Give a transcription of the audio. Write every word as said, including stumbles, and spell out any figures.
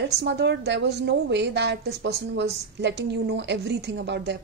Smothered, there was no way that this person was letting you know everything about their